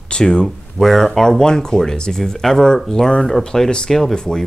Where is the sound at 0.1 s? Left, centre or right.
Centre.